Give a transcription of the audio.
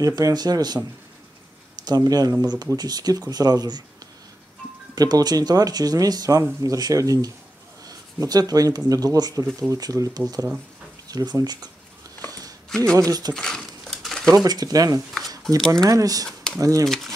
EPN сервисом. Там реально можно получить скидку сразу же. При получении товара через месяц вам возвращают деньги. Вот с этого я не помню, доллар что ли получил или полтора с телефончика. И вот здесь так коробочки реально не помялись. Они вот.